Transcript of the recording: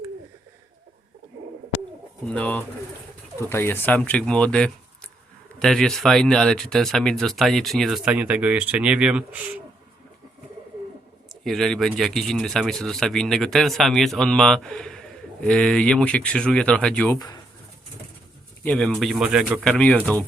No, tutaj jest samczyk młody. Też jest fajny, ale czy ten samiec zostanie, czy nie zostanie, tego jeszcze nie wiem. Jeżeli będzie jakiś inny samiec, to zostawię innego. Ten samiec, on ma, jemu się krzyżuje trochę dziób. Nie wiem, być może jak go karmiłem, to mu